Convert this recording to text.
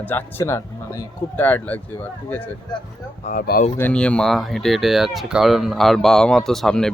যাচ্ছে না, মানে খুব টায়ার্ড লাগছে এবার, ঠিক আছে। আর বাবুকে নিয়ে মা হেঁটে হেঁটে যাচ্ছে, কারণ আর বাবা মা তো সামনে।